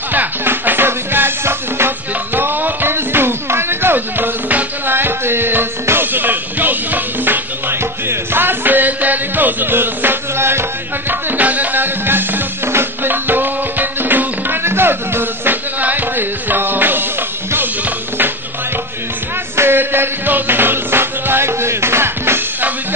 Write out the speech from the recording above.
Now, I said we got something else belong in the school, and it goes a little something like this. Goes a little something like this. I said that it goes a little something like this. I got something else belong in the school, and it goes a little something like this, y'all. Goes a little something like this. I said that it goes a little something like this. Now we